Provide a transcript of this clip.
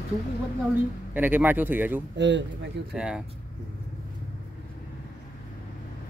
Chú cũng vẫn giao lưu. Cái này cái mai chú thủy hả chú? Ừ, cái mai chú thủy. À.